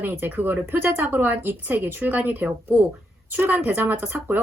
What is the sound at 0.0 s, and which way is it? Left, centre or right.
A woman's voice, right.